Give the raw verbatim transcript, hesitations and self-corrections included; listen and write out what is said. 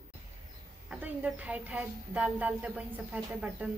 ᱟᱫᱚ ᱤᱧ ᱫᱚ ᱴᱷᱟᱭ ᱴᱷᱟᱭ ᱫᱟᱞ ᱫᱟᱞ ᱛᱮ ᱵᱟᱹᱧ ᱥᱟᱯᱷᱟᱭ ᱛᱮ ᱵᱟᱴᱚᱱ।